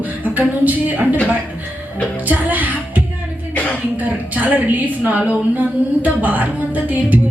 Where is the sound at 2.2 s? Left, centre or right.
Right.